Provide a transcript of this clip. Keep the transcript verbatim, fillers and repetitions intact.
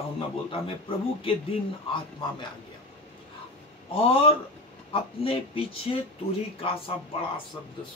यूहन्ना बोलता, मैं प्रभु के दिन आत्मा में आ गया और अपने पीछे तुरही का सा बड़ा शब्द।